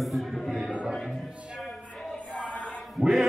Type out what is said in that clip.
To play the buttons. Where